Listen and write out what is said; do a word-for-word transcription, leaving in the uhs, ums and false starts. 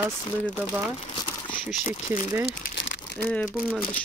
Beyazları da var. Şu şekilde. Ee, bunları da